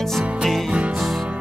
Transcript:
Incidents.